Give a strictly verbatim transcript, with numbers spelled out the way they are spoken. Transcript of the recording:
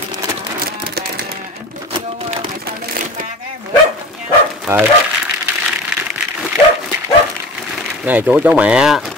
Ờ. Này chỗ cháu mẹ.